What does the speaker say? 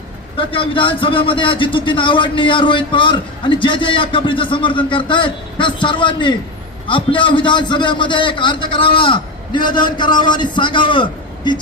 तर त्या विधानसभेमध्ये या जितुद्दीन आव्हाडनी, या रोहित पवार आणि जे जे या कबरीचं समर्थन करतायत त्या सर्वांनी आपल्या विधानसभेमध्ये एक अर्ज करावा, निवेदन करावं आणि सांगावं की.